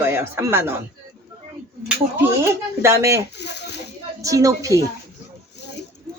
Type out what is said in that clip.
거예요. 3만원. 호피. 그 다음에 진호피.